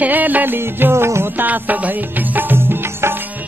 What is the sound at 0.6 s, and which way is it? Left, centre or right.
Music, right.